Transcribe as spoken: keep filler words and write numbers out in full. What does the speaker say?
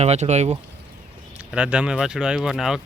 વાછડો આવ્યો, રાધામાં વાછડો આવ્યો અને આ વખતે.